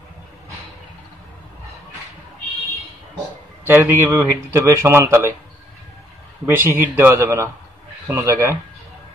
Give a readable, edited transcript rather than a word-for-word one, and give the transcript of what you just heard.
চারিদিকে এভাবে হিট দিতে হবে সমান তালে, বেশি হিট দেওয়া যাবে না কোনো জায়গায়।